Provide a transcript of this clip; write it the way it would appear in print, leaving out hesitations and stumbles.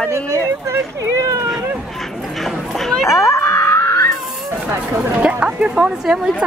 He's so cute. Get off your phone, it's family time.